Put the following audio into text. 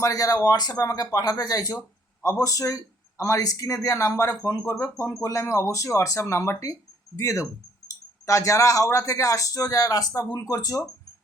যারা হোয়াটসঅ্যাপে আমাকে পাঠাতে চাইছো, অবশ্যই আমার স্ক্রিনে দেওয়া নাম্বারে ফোন করবে। ফোন করলে আমি অবশ্যই হোয়াটসঅ্যাপ নাম্বারটি দিয়ে দেবো। তা যারা হাওড়া থেকে আসছো, যারা রাস্তা ভুল করছো,